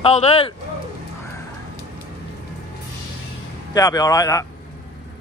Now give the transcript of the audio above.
I'll do. Yeah, I'll be all right, that.